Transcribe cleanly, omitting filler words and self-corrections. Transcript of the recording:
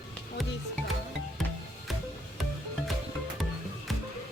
어디 있을까?